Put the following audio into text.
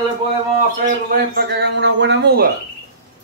Le podemos hacer, Rubén, para que hagan una buena muga?